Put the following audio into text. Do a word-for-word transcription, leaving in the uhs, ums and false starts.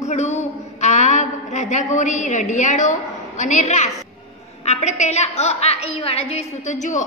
મુખડું, આબ, રાધાગોરી, રઢિયાળો અને રાસ. આપણે પહેલાં અ આ ઈ વાળા જોઈશું. તો જુઓ.